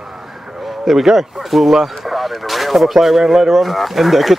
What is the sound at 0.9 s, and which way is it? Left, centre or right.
Speech, centre.